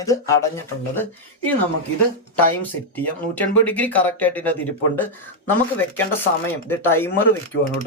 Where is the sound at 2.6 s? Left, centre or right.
Centre.